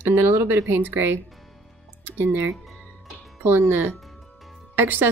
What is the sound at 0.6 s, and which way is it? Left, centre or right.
A woman's voice, right.